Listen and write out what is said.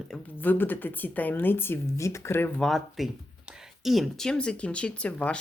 Ви будете ці таємниці відкривати. І чим закінчиться ваш